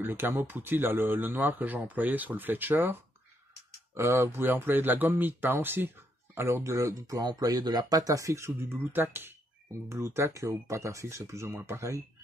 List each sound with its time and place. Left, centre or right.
0.0 s speech: right